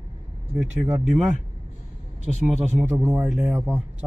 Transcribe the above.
बैठे गाड़ी में, चश्मा चश्मा तो बनवा ले आप।